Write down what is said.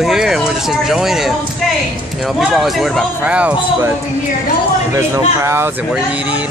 Here and we're just enjoying it. You know, people are always worried about crowds, but there's no crowds and we're eating.